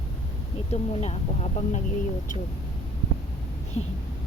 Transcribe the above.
Dito muna ako habang nag-YouTube.